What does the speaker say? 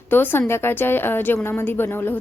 तो संध्याकाळच्या जेवणामध्ये बनवलं होतं.